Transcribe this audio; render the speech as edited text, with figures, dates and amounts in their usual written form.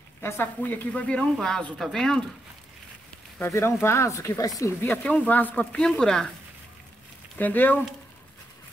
Essa cuia aqui vai virar um vaso, tá vendo? Vai virar um vaso que vai servir até um vaso para pendurar. Entendeu?